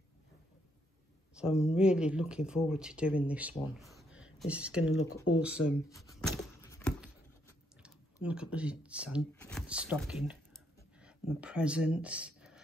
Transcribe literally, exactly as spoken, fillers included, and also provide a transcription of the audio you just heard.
So I'm really looking forward to doing this one. This is gonna look awesome. Look at the sand stocking and the presents.